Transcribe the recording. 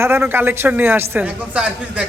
ধাঁধানো collection নিয়ে আসছেন। একদম 4 পিস।